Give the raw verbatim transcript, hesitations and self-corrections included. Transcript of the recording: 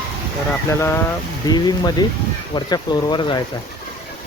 तर आपल्याला बी विंगमध्ये वरच्या फ्लोअरवर जायचं आहे.